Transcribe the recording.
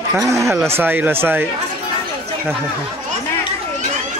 Lasay, lasay.